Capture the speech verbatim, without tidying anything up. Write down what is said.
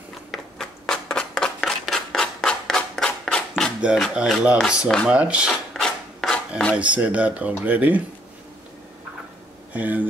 That I love so much, and I said that already. And